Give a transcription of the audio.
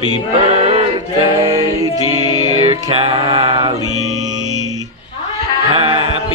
Happy birthday, dear Callie. Happy.